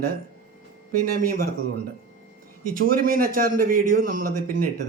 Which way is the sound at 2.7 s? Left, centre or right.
Right.